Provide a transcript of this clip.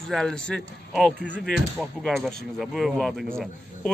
550-si, 600-ü verib bax bu qardaşınıza, bu övladınıza. O